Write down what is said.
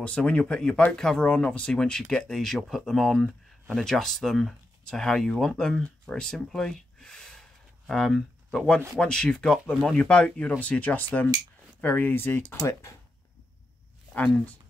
So when you're putting your boat cover on, obviously once you get these, you'll put them on and adjust them to how you want them, very simply. But once you've got them on your boat, you'd obviously adjust them. Very easy, clip and